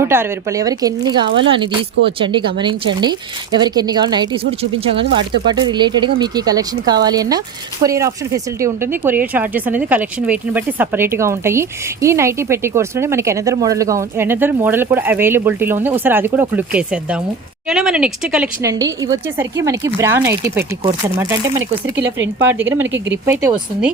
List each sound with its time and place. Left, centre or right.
0.0 s speech: centre
5.5 s speech: centre
18.6 s speech: centre